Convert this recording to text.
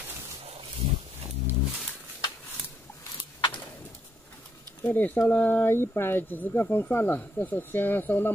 这里收了100几十个风蒜了，这是先收那。